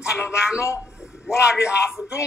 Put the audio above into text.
Taladaano walaagii xaafaduun.